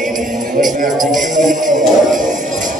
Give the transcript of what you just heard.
Way back to Illinois.